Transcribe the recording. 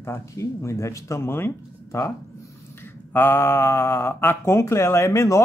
Tá aqui, uma ideia de tamanho, tá? A Conklin, ela é menor